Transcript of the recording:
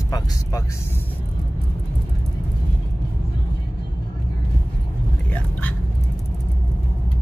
Pax, Pax. Yeah.